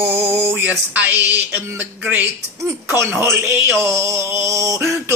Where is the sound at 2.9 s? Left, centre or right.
Right.